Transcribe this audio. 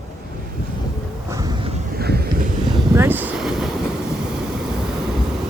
Guys.